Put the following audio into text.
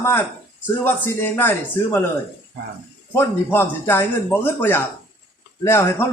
มารถซื้อวัคซีนเองได้เนี่ยซื้อมาเลย ครับ คนที่พร้อมสิจ่ายเงินบ่อึดบ่อยาก แล้วให้เขา